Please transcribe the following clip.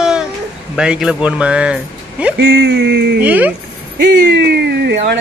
பைக்ல போகணுமா? அவனை.